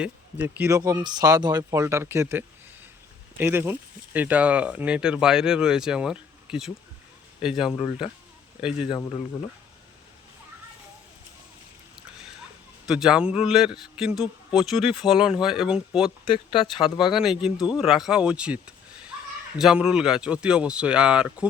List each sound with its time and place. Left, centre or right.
0.0 s a man's voice: centre
12.8 s a man's voice: centre
16.2 s speech: centre
16.7 s a man's voice: centre